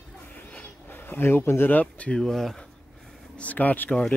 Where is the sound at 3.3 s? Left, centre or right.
Left.